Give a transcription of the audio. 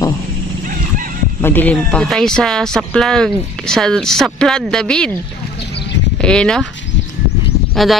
Oh. Madilim pa. Tayo sa Saplad David. Ayun, no?